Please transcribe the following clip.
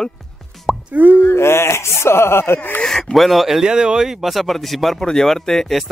Eso. Bueno, el día de hoy vas a participar por llevarte esta.